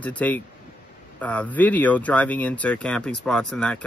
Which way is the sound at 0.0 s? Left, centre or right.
Centre.